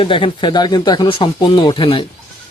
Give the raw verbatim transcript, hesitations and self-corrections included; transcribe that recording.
দেখেন ফেদার কিন্তু এখনো সম্পূর্ণ ওঠে নাই।